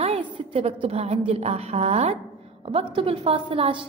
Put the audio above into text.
هاي الستة بكتبها عند الآحاد وبكتب الفاصل.